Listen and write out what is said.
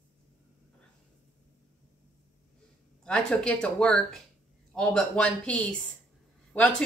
I took it to work, all but one piece. Well, two